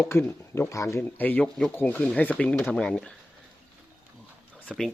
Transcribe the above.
ขึ้น ยกผานขึ้นไอ้ยกโครงขึ้นให้สปริงนี่มันทำงานเนี่ย สปริง